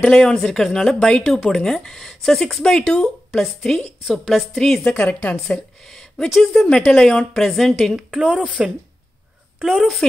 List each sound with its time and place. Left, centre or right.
0.0 s a woman's voice: centre
4.9 s a woman's voice: left
5.3 s speech: centre
8.1 s a woman's voice: centre